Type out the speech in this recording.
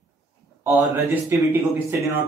और रजिस्टिविटी को किससे डिनोट